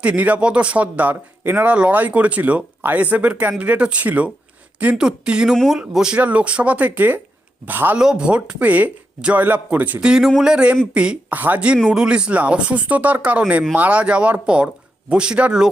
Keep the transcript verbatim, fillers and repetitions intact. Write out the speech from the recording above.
নিরাপদ সর্দার এনারা লড়াই করেছিল, আইএসএফের ক্যান্ডিডেটও ছিল, কিন্তু তৃণমূল বসিরহাট লোকসভা থেকে ভালো ভোট পেয়ে জয়লাভ করেছিল। তৃণমূলের এমপি হাজি নুরুল ইসলাম অসুস্থতার কারণে মারা যাওয়ার পর বসিরহাট লোক।